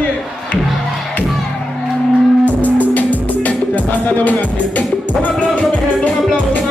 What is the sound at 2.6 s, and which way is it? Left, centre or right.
Music, left.